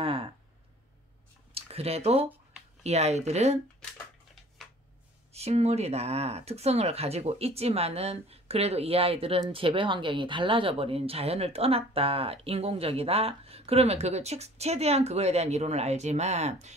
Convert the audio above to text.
그래도 이 아이들은 식물이다. 특성을 가지고 있지만은 그래도 이 아이들은 재배 환경이 달라져 버린, 자연을 떠났다. 인공적이다. 그러면 그거 최대한 그거에 대한 이론을 알지만.